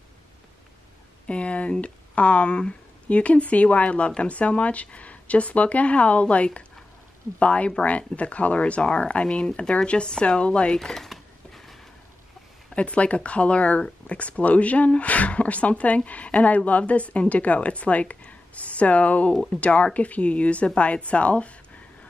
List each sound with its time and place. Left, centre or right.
1.2 s a woman's voice: left
10.8 s speech: centre
11.1 s a sound: centre
12.7 s a woman's voice: left